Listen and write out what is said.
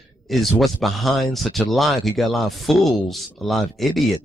Is what's behind such a lie. You got a lot of fools, a lot of idiots.